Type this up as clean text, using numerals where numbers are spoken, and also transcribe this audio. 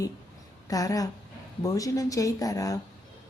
తారా, భోజనం చేయి తారా.